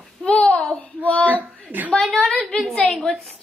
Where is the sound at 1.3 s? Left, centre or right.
Right.